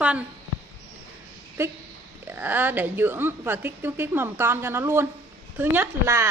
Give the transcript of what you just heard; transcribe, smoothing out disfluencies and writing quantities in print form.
Phân kích để dưỡng và kích mầm con cho nó luôn. Thứ nhất là.